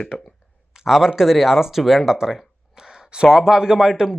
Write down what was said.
അവർക്കെതിരെ അറസ്റ്റ് വേണ്ടത്രേ. സ്വാഭാവികമായിട്ടും.